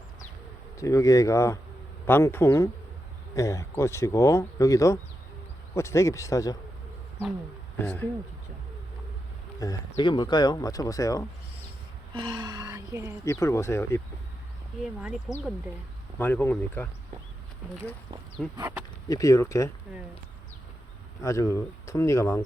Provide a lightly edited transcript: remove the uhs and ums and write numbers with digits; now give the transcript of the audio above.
여기가 방풍, 예, 꽃이고 여기도 꽃이 되게 비슷하죠. 비슷해요, 진짜. 예, 이게 뭘까요? 맞춰보세요. 아, 이게 잎을 보세요. 잎. 이게 많이 본 건데. 많이 본 겁니까? 뭐죠? 응? 잎이 이렇게 네. 아주 톱니가 많고.